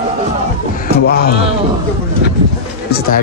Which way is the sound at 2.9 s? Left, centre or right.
Left.